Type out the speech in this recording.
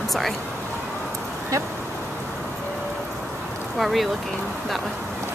I'm sorry. Yep. Why were you looking that way?